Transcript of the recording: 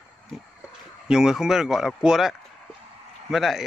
Nhiều người không biết được gọi là cua đấy. Với lại.